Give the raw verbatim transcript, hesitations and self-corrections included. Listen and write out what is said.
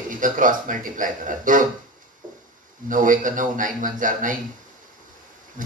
इथं cross multiply करा. दोन नऊ एक नऊ, nine one jar nine.